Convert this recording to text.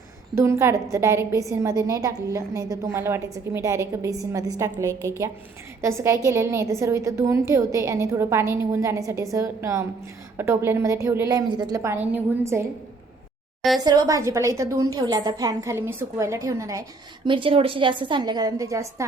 धुवून काढत, डायरेक्ट बेसिनमध्ये नाही टाकलेलं, नाही तर तुम्हाला वाटायचं की मी डायरेक्ट बेसिनमध्येच टाकलं आहे क्या. तसं काही केलेलं नाही. तर सर्व इथं धुवून ठेवते आणि थोडं पाणी निघून जाण्यासाठी असं टोपल्यांमध्ये ठेवलेलं आहे, म्हणजे त्यातलं पाणी निघून जाईल. सर्व भाजीपाला इथं धुवून ठेवलं. आता फॅन खाली मी सुकवायला ठेवणार आहे. मिरची थोडीशी जास्तच आणल्या, कारण ते जास्त.